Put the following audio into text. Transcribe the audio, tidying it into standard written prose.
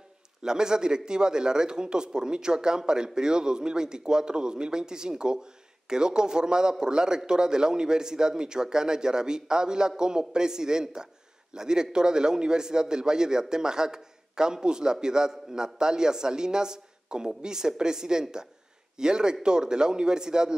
La mesa directiva de la Red Juntos por Michoacán para el periodo 2024-2025 quedó conformada por la rectora de la Universidad Michoacana, Yarabí Ávila, como presidenta, la directora de la Universidad del Valle de Atemajac, Campus La Piedad, Natalia Salinas, como vicepresidenta, y el rector de la Universidad